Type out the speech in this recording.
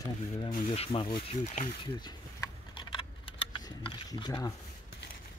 Seni vedem unde ești mare, uite, uite, uite, uite. Seni ești da.